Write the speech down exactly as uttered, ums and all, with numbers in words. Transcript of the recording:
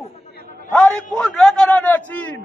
Harikundwe kana nechinhu.